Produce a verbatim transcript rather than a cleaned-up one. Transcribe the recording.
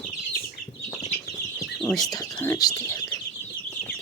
Ось так, бачите як.